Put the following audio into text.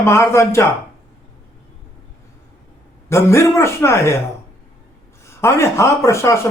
महाराजांच्या. गंभीर प्रश्न आहे हा. आणि हा प्रशासन.